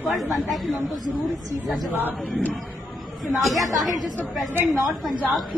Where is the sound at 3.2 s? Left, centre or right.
Centre.